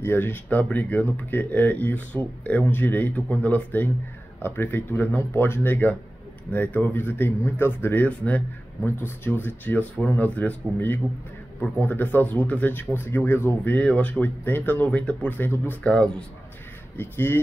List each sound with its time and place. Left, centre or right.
0.0 s speech: left
15.8 s speech: centre
16.9 s speech: left